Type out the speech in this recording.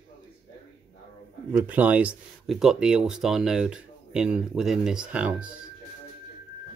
Replies, we've got the All-Star node in within this house.